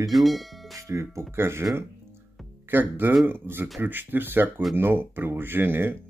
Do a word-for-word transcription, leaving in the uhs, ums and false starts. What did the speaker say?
Видео ще ви покажа как да заключите всяко едно приложение.